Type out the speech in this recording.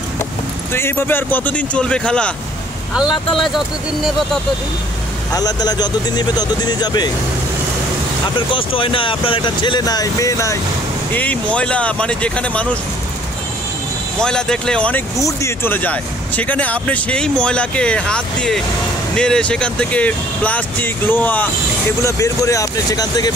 তো এইভাবে আর কতদিন চলবে খালা? আল্লাহ তাআলা যতদিন নেব ততদিন। আল্লাহ তাআলা যতদিন নেবে ততদিনই যাবে। আপনার কষ্ট হয় না? আপনার একটা ছেলে নাই, মেয়ে নাই, এই ময়লা মানে যেখানে মানুষ ময়লা দেখলে অনেক দূর দিয়ে চলে যায়, সেখানে আপনি সেই ময়লাকে হাত দিয়ে নেড়ে সেখান থেকে প্লাস্টিক, লোহা এগুলো বের করে আপনি সেখান থেকে।